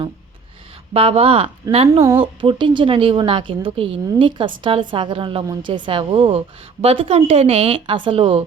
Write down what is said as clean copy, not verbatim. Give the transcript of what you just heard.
బాబా, నన్ను పుట్టించిన నీవు నాకెందుకు ఇన్ని కష్టాల సాగరంలో ముంచేశావు? బతుకంటేనే అసలు.